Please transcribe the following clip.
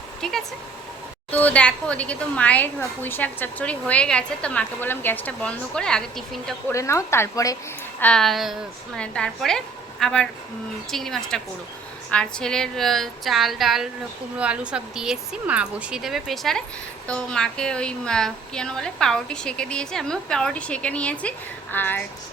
ঠিক আছে? তো দেখো ওদিকে তো মায়ের পুঁই শাক চচ্চড়ি হয়ে গেছে, তো মাকে বললাম গ্যাসটা বন্ধ করে আগে টিফিনটা করে নাও, তারপরে মানে তারপরে আবার চিংড়ি মাছটা করো। আর ছেলের চাল ডাল কুমড়ো আলু সব দিয়ে এসেছি, মা বসিয়ে দেবে প্রেশারে। তো মাকে ওই কী যেন বলে পাউরুটি সেঁকে দিয়েছি, আমিও পাউরুটি সেঁকে নিয়েছি। আর